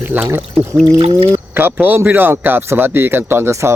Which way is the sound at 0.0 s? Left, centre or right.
Right.